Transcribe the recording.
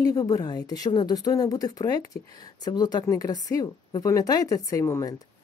Вибираєте, що вона достойна бути в проєкті? Це було так некрасиво. Ви пам'ятаєте цей момент?